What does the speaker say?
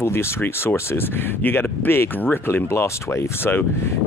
All the discrete sources, you get a big rippling blast wave. So